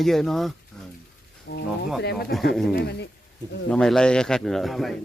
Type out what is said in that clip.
เยอะเนาะ หน่อฮวก แสดงว่าต้องกลับใช่ไหมวันนี้ หน่อไม้ไล่คักๆนี่เนาะ